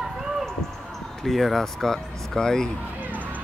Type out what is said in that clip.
Clear sky.